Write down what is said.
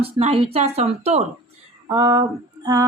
स्नायूचा समतोल.